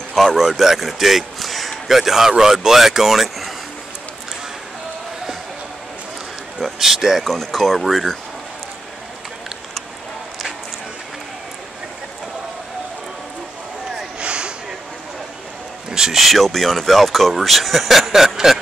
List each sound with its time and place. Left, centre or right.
0.1 s a man's voice: centre
6.8 s speech: centre
7.2 s speech: centre
14.2 s a sound: right
15.9 s speech: centre